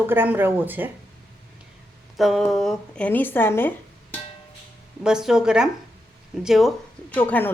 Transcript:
ગ્રામ રવો છે, તો એની સામે 200 ગ્રામ જેવો ચોખાનો.